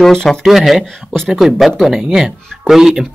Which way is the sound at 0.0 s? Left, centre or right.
Centre.